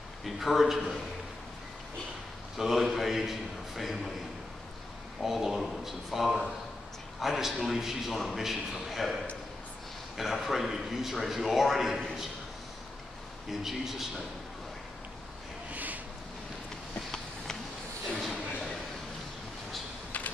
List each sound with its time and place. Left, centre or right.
0.2 s a man's voice: centre
2.5 s a man's voice: centre
5.2 s a man's voice: centre
13.5 s a man's voice: centre
15.7 s a sound: right